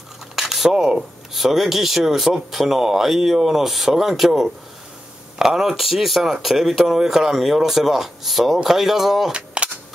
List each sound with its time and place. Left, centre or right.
0.4 s speech: centre
9.3 s cap gun: right